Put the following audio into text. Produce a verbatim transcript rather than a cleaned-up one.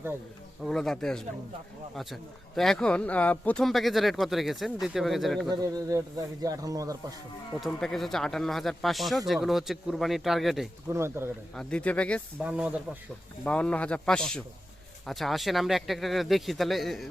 ওগুলো দাঁতে আসবে। আচ্ছা, তো এখন আহ, প্রথম প্যাকেজের রেট কত রেখেছেন, দ্বিতীয় প্যাকেজের রেট কত? রেট রাখছি আটান্ন হাজার পাঁচশো। প্রথম প্যাকেজ হচ্ছে আটান্ন হাজার পাঁচশো, যেগুলো হচ্ছে কুরবানি টার্গেটে। কোন টার্গেটে। আর দ্বিতীয় প্যাকেজ? বান্ন হাজার পাঁচশো। বাউন্ন হাজার পাঁচশো। আচ্ছা, আসেন আমরা একটা একটা করে দেখি তাহলে। এ,